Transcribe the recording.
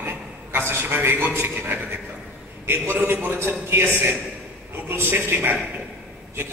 কাজটা সেভাবে এগোচ্ছে কিনা এটা দেখতে হবে। এরপরে উনি বলেছেন TSM, total safety management.